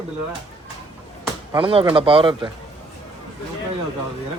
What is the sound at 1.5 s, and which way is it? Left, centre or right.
Speech, centre.